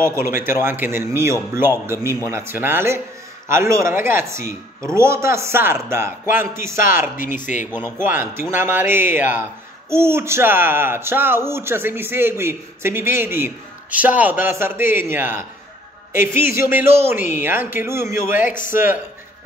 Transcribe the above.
Poco lo metterò anche nel mio blog Mimmo Nazionale. Allora ragazzi, ruota sarda, quanti sardi mi seguono? Quanti? Una marea! Uccia! Ciao Uccia, se mi segui, se mi vedi, ciao dalla Sardegna! Efisio Meloni, anche lui un mio ex.